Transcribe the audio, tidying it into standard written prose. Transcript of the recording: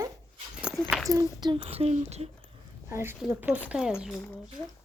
Hayır, burada Posca yazıyor bu arada.